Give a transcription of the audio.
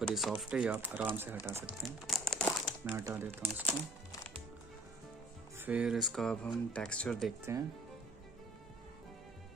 पर ये सॉफ्ट है, ये आप आराम से हटा सकते हैं। मैं हटा देता हूँ इसको। फिर इसका अब हम टेक्सचर देखते हैं।